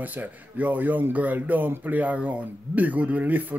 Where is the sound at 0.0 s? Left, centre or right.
Right.